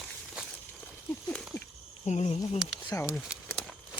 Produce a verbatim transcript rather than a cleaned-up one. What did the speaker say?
มันหลุนมันเศร้าเลย.